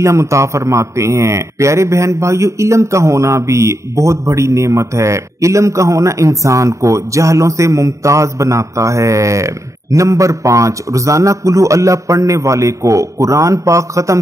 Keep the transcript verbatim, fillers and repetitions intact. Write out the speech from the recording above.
इल्म अता फरमाते हैं। प्यारे बहन भाइयों, इल्म का होना भी बहुत बड़ी नेमत है। इल्म का होना इंसान को जहलों से मुमताज बनाता है। नंबर पाँच, रोजाना कुल अल्लाह पढ़ने वाले को कुरान पाक खत्म।